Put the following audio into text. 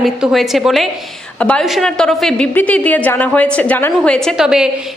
মৃত্যু হয়েছে বলে বায়ুসেনার তরফে বিবৃতি দিয়ে জানানো হয়েছে। তবে